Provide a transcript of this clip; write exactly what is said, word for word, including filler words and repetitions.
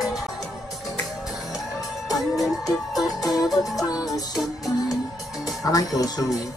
I like those shoes.